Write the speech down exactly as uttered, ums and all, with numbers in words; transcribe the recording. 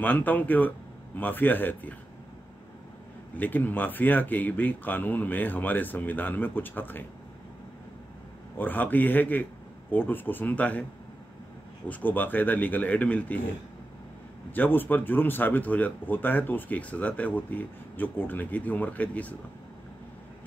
मानता हूं कि माफिया है अतीक, लेकिन माफिया के भी कानून में, हमारे संविधान में कुछ हक हैं। और हक ये है कि कोर्ट उसको सुनता है, उसको बाकायदा लीगल एड मिलती है। जब उस पर जुर्म साबित हो जा होता है तो उसकी एक सज़ा तय होती है, जो कोर्ट ने की थी, उम्र कैद की सज़ा।